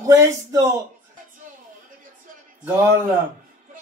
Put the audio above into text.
Questo! Gol!